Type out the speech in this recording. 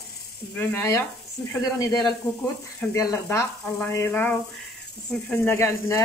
تبعوا معايا، سمحوا لي راني دايرة الكوكوط ديال الغداء، الله يلا سمحوا لنا كاع البنات.